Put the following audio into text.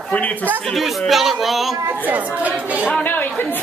We need to see. Did you spell it wrong? Oh no, you couldn't.